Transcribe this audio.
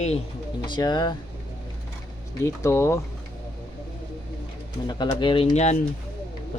Okay na siya. Dito, may nakalagay rin yan.